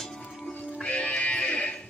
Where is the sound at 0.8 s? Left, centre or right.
Left.